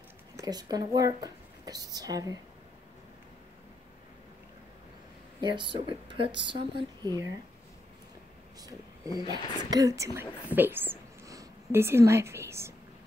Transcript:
I guess it's gonna work because it's heavy. Yeah, so we put some on here. So let's go to my face. This is my face.